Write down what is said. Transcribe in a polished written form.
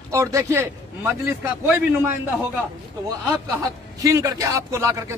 और देखिए, मजलिस का कोई भी नुमाइंदा होगा तो वो आपका हक छीन करके आपको ला करके।